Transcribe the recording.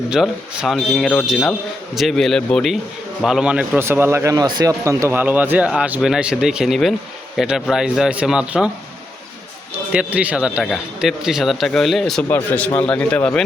Sound কিংয়ের original, জেবিএলের body, ভালো মানের crossover লাগানো আছে, অত্যন্ত ভালো বাজে। আসবেন, এসে দেখে নেবেন। এটার প্রাইস দেওয়া হয়েছে মাত্র 33,000 টাকা। 33,000 টাকা হলে সুপার ফ্রেশ মালটা নিতে পারবেন।